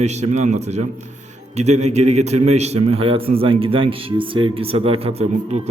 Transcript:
İşlemini anlatacağım. Gideni geri getirme işlemi, hayatınızdan giden kişiyi sevgi, sadakat ve mutlulukla